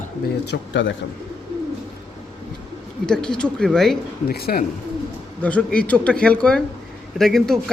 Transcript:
ভাইয়া চোখটা দেখান। এটা কি চোখ রে ভাই? দেখছেন দর্শক, এই চোখটা খেয়াল করেন, এটা কিন্তু।